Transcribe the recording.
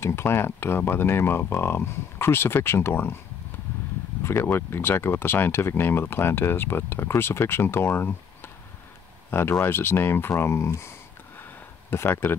Plant by the name of crucifixion thorn. I forget exactly what the scientific name of the plant is, but crucifixion thorn derives its name from the fact that it